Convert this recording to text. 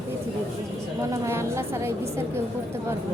পৃথিবীতে মনে হয় আল্লাহ ছাড়া এই বিচার কেউ করতে পারবে।